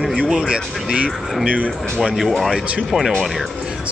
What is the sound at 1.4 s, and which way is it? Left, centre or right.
Speech, right.